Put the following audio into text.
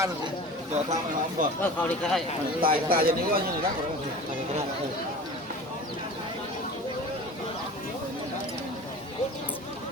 เดี๋ยวทำให้หอมก่อน เออ เขานี่ก็ได้ ตาย ตายอย่างนี้ว่าอย่างนี้นะ เขานี่ก็ได้ เออ.